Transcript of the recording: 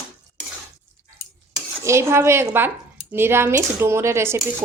এইভাবে একবার নিরামিষ ডুমুরের রেসিপি।